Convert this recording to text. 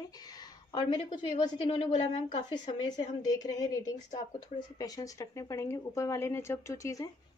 और मेरे कुछ व्यूवर्स जिन्होंने बोला मैम काफ़ी समय से हम देख रहे हैं रीडिंग्स, तो आपको थोड़े से पेशेंस रखने पड़ेंगे। ऊपर वाले ने जब जो चीज़ें।